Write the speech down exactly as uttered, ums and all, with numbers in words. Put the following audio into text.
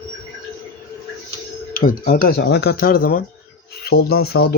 Evet arkadaşlar, anakart her zaman soldan sağa doğru.